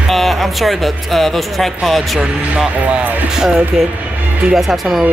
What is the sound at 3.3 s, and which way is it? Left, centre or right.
Speech, centre.